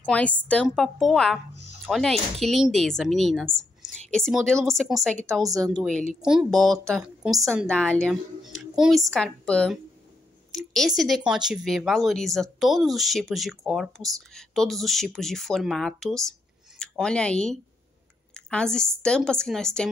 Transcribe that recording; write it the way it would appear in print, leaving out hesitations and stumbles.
Com a estampa poá. Olha aí que lindeza, meninas. Esse modelo você consegue estar usando ele com bota, com sandália, com escarpão. Esse decote V valoriza todos os tipos de corpos, todos os tipos de formatos. Olha aí as estampas que nós temos.